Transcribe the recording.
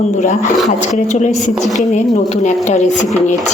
বন্ধুরা, আজকে চলে এসেছি চিকেনের নতুন একটা রেসিপি নিয়ে।